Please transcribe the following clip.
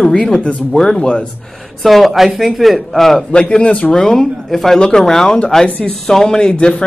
Read what this word was. So I think that, like in this room, if I look around, I see so many different.